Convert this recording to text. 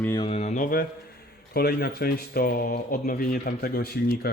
Zmienione na nowe. Kolejna część to odnowienie tamtego silnika.